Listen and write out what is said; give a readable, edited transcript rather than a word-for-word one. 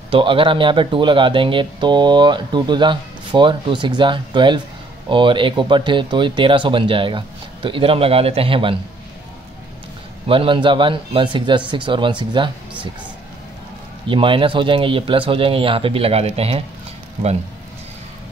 तो अगर हम यहाँ पे 2 लगा देंगे तो 2 2 ज़ा 4, 2 6 ज़ा 12 और एक ऊपर थे तो ये 1300 बन जाएगा। तो इधर हम लगा देते हैं 1, 1 1 ज़ा 1, 1 6 ज़ा 6 और 1 6 ज़ा 6। ये माइनस हो जाएंगे, ये प्लस हो जाएंगे, यहाँ पे भी लगा देते हैं 1।